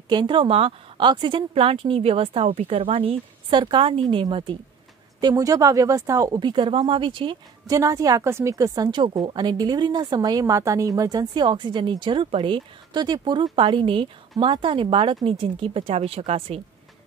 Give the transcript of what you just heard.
કેન્દ્રોમાં ઓક્સિજન પ્લાન્ટની વ્યવસ્થા ઊભી કરવાની સરકારની નેમ હતી. તે મુજબ આ વ્યવસ્થા ઊભી કરવામાં આવી છે, જેનાથી આકસ્મિક સંજોગો અને ડિલિવરીના સમયે માતાને ઇમરજન્સી ઓક્સિજનની જરૂર પડે તો તે પૂરું પાડીને માતા અને બાળકની જિંદગી બચાવી શકાશે.